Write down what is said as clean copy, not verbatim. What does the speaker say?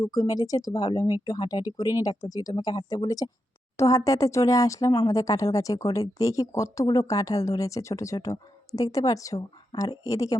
উঁকি মেরেছে, তো ভাবলাম আমি একটু হাঁটাহাঁটি করে নিই, ডাক্তার যেহেতু আমাকে হাঁটতে বলেছে। তো হাঁটতে হাঁটতে চলে আসলাম আমাদের কাঁঠাল গাছে করে, দেখি কতগুলো কাঁঠাল ধরেছে ছোট ছোট, দেখতে পারছো? আর এদিকে।